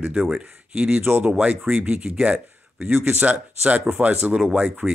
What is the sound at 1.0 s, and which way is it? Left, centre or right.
Speech, right.